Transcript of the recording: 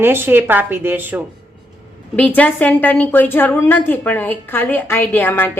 Shape આપી દેશું. બીજા સેન્ટરની કોઈ જરૂર નથી, પણ એક ખાલી આઈડિયા માટે.